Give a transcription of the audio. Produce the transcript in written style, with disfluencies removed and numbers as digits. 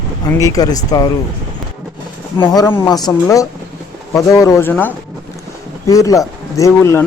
అంగీకరిస్తారు. మొహరం మాసంలో 10వ రోజున పీర్ల దేవుళ్ళను.